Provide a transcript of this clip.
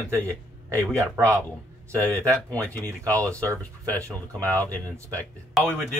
Tell you, hey, we got a problem. So at that point, you need to call a service professional to come out and inspect it. All we would do